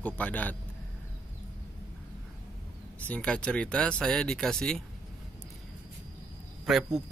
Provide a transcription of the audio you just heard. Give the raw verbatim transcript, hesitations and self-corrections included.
Cukup padat. Singkat cerita, saya dikasih prepup.